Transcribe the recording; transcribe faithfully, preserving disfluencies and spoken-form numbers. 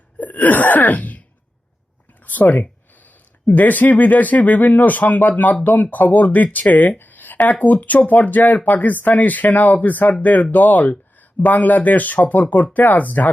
Sorry দেশি বিদেশি বিভিন্ন সংবাদ মাধ্যম খবর দিচ্ছে, এক উচ্চ পর্যায়ের পাকিস্তানি সেনা অফিসারদের দল বাংলাদেশ সফর করতে আজ ঢাকা।